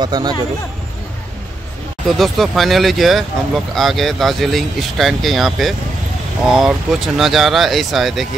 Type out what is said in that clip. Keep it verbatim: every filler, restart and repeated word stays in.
बताना जरूर। तो दोस्तों फाइनली जो है हम लोग आ गए दार्जिलिंग स्टैंड के यहाँ पे, और कुछ नज़ारा ऐसा है देखिए।